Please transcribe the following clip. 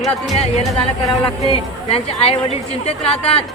जंगलातून येणं जाणं करावं लागते. त्यांचे आई वडील चिंतेत राहतात.